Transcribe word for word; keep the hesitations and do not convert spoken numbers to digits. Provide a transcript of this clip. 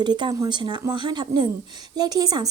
สุทธิการพรหมชนะมห้าทับหนึ่งเลขที่